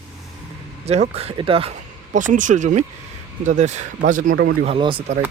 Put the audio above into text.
যাই হোক, এটা পছন্দসই জমি, যাদের বাজেট মোটামুটি ভালো আছে তারা।